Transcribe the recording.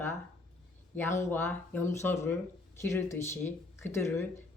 양과 염소를 기르듯이 그들을